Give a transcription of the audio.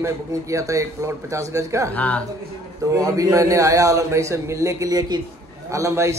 मैं बुकिंग किया था एक प्लॉट 50 गज का। हाँ। तो अभी मैंने आया आलम भाई से मिलने के लिए कि आलम भाई।